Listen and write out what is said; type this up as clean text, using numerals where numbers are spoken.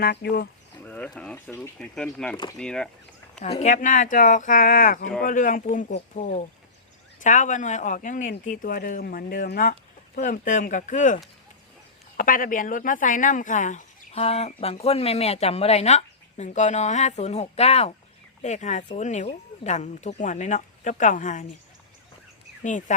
นักอยู่ เออเอาสรุปให้เพิ่นนั่นนี่ละ ค่ะแคปหน้าจอค่ะ ของพ่อเรืองภูมิกกโพ เช้าวันหน่วยออกยังเน้นที่ตัวเดิมเหมือนเดิมเนาะเพิ่มเติมก็คือ เอาไปทะเบียนรถมาใส่น้ำค่ะเพราะบางคนแม่ๆจำบ่ได้เนาะ1กน5069เลข50นี่โอ้ดังทุกงวดเลยเนาะกับ95เนี่ย นี่